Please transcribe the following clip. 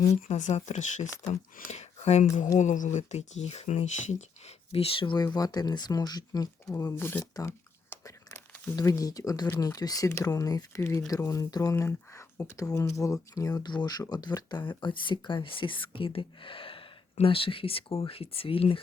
Верніть назад рашистам. Хай їм в голову летить, їх нищить. Більше воювати не зможуть ніколи. Буде так. Одведіть, одверніть усі дрони, FPV дрони, дрони на оптовому волокні одвожу, одвертаю, відсікаю всі скиди наших військових і цивільних.